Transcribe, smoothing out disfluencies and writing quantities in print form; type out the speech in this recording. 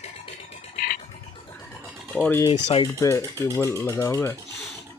और ये साइड पे ट्यूबवेल लगा हुआ है।